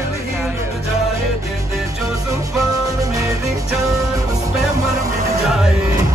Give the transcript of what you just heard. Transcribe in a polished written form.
ही लुट जाए, दे दे जो जुबान मेरी जान उस पे मर मिट जाए।